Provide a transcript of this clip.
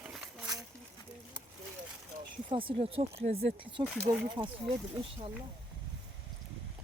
Şu fasulye çok lezzetli, çok güzel bir fasulyedir inşallah.